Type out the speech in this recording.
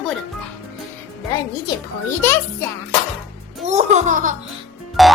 버렸다. 넌 이제 벌이 됐어. 오.